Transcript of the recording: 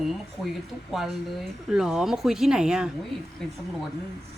มาคุยกันทุกวันเลย หรอมาคุยที่ไหนอะ โอ้ยเป็นตำรวจนี่